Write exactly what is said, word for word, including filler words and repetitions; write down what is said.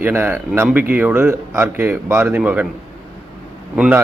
என நம்பிக்கையோடு ஆர்கே பாரதி மகன், முன்னாள்.